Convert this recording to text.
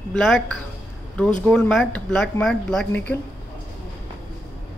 Black rose gold matte, black matte, black nickel.